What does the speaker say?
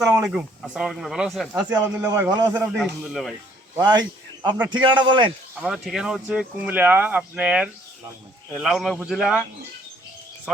আসসালামু আলাইকুম। আসসালামু আলাইকুম ভাই, ভালো আছেন? আছি আলহামদুলিল্লাহ ভাই, ভালো আছেন আপনি? আলহামদুলিল্লাহ ভাই। ভাই আপনার ঠিকানাটা বলেন। আমাদের ঠিকানা হচ্ছে কুমিল্লা, আপনার লালমাই উপজেলা।